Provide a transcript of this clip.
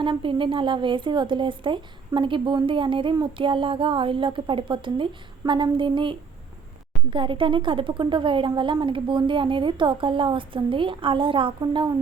మనం పిండిని అలా వేసి వదిలేస్తే మనకి బూందీ అనేది ముత్యాల్లాగా ఆయిల్లోకి పడిపోతుంది. మనం దీన్ని గరిటని కదుపుకుంటూ వేయడం వల్ల మనకి బూందీ అనేది తోకల్లా వస్తుంది. అలా రాకుండా.